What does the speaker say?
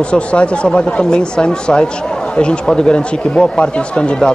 No seu site, essa vaga também sai no site e a gente pode garantir que boa parte dos candidatos.